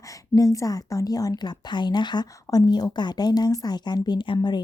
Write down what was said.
เนื่องจากตอนที่ออนกลับไทยนะคะ ออนมีโอกาสได้นั่งสายการบินเอมิเรต